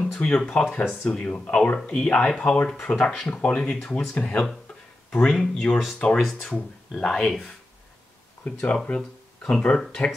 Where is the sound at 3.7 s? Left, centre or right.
Centre.